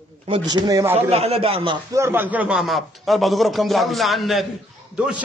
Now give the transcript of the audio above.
ما انتوا شايفين يا جماعة كده. صلى على النبي يا عم عبد. دول أربع دكوره مع عم عبد. أربع دكوره بكام دول؟ صلى على النبي. دول.